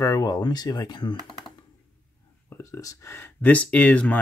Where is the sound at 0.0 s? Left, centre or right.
Left.